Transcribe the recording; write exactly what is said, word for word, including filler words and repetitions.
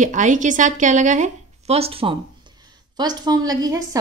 आई के साथ क्या लगा है? First form, first form लगी है।